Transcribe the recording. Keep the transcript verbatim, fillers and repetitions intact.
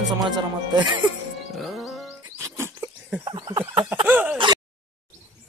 ಸಮಾಚಾರ ಮತ್ತೆ?